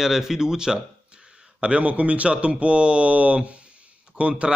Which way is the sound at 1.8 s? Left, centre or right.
Right.